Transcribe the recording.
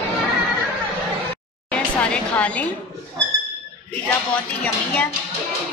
ये सारे खा लें, पिज़्ज़ा बहुत ही यम्मी है।